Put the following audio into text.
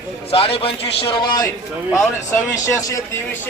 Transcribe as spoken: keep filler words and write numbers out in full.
साडे पंचवीसशे रुपये, पावणे सव्वीसशे, तेवीसशे.